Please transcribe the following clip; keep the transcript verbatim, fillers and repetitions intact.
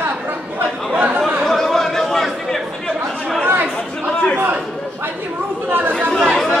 Проходит. Давай, давай, к себе, к себе. Отжимайся, отжимайся. Вадим, руку надо забрать.